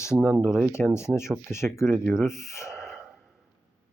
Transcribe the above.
Dolayı kendisine çok teşekkür ediyoruz.